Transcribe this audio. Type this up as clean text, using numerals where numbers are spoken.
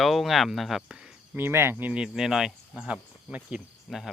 ยวงามนะครับ มีแมงนิดๆหน่อยๆนะครับมากินนะครับ